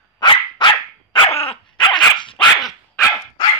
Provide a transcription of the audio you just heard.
(no speech)